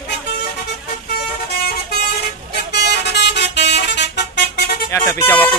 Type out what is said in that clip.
Ini ada bis Jawa.